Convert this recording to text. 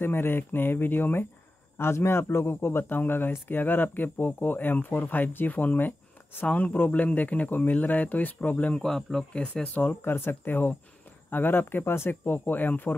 मेरे एक नए वीडियो में। आज मैं आप लोगों को बताऊंगा गाइस कि अगर आपके Poco M4 5G phone में साउंड प्रॉब्लम देखने को मिल रहा है तो इस प्रॉब्लम को आप लोग कैसे सॉल्व कर सकते हो। अगर आपके पास एक Poco M4